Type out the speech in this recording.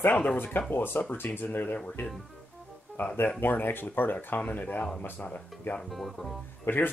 Found there was a couple of subroutines in there that were hidden, that weren't actually part of. I commented out. I must not have got them to work right. But here's